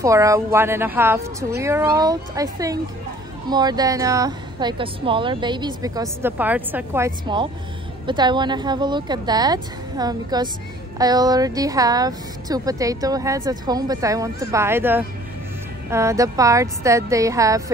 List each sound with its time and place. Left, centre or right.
0.0 s speech: centre